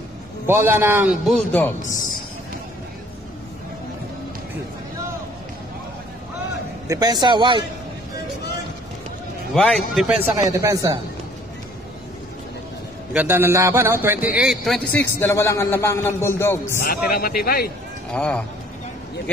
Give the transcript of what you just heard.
Bola ng Bulldogs. Depensa, white. White, depensa kayo, depensa. Ganda ng laban, oh. 28-26. Dalawa lang ang lamang ng Bulldogs. Matira matibay. Ah.